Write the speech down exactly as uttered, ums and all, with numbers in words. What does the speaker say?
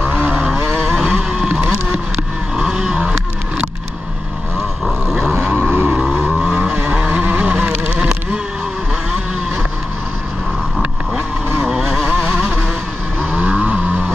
(no speech)